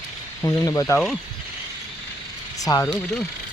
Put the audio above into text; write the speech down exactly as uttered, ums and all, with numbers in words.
હું તમને બતાવું સારું બધું.